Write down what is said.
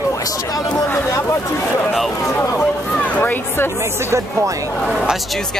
Question. No. Racist. He makes a good point. Us Jews get